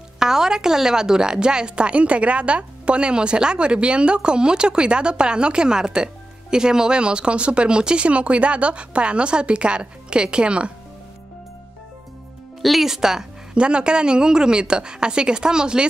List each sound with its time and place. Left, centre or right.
0.2 s a woman's voice: centre
12.8 s a woman's voice: centre
13.6 s a woman's voice: right